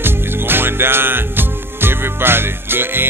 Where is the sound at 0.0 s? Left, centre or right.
Right.